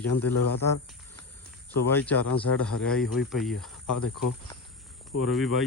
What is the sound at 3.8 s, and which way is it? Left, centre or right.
Speech, left.